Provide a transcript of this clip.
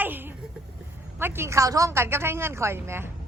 มากินข้าวท่วมกันกับไทเงื่อนข่อยแหม